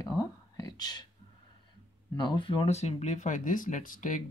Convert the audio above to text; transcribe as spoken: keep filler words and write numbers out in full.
R H. Now if you want to simplify this, let's take